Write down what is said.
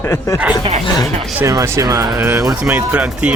Siema, siema, Ultimate Prank Team.